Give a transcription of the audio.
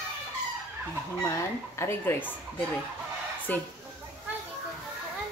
Human, ari Grace, dire. See.